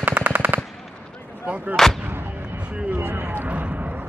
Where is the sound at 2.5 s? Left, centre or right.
Right.